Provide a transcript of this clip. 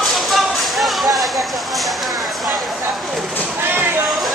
Oh God, I got your underarm. That is not cool. Thank you.